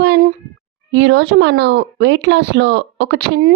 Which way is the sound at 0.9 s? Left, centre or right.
Right.